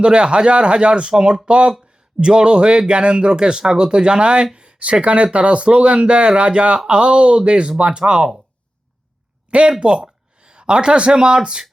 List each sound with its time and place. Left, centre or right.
0.0 s speech: right
4.5 s a sound: right
4.9 s speech: right
9.5 s speech: right